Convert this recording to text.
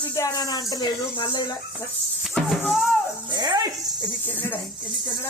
బిడ్డ అని అంటలేదు మళ్ళీ ఇలా. ఏయ్! ఎన్ని కెన్నడా, ఎన్ని కెన్నడా.